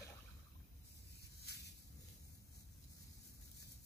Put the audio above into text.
(no speech)